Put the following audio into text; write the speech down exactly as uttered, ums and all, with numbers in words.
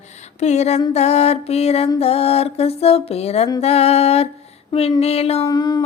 பிறந்தார் பிறந்தார் கிறிஸ்து பிறந்தார், விண்ணிலும்.